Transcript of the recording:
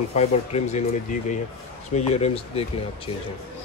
Fibre TRIMS इन्होंने दी गई हैं। इसमें ये रिम्स देख लें आप, चेंज हैं।